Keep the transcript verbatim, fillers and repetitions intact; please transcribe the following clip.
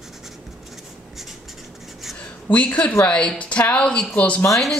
We could write tau equals minus